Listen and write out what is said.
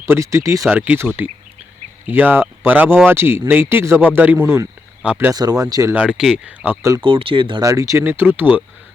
परिस्थिती सारखीच होती. या पराभवाची नैतिक जबाबदारी म्हणून आपल्या सर्वांचे लाडके अक्कलकोटचे धडाडीचे नेतृत्व.